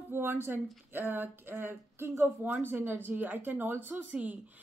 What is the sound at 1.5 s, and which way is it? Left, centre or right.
Speech, right.